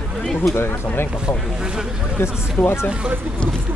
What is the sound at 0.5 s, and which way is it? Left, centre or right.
Speech, left.